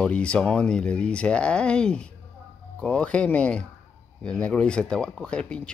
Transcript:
Chorizón y le dice, ay, cógeme. Y el negro le dice, te voy a coger, pinche.